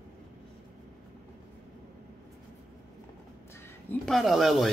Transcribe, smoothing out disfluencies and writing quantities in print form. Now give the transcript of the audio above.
Em paralelo a